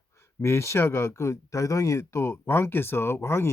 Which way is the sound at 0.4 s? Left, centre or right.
Left.